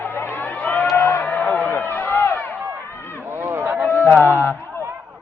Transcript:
자.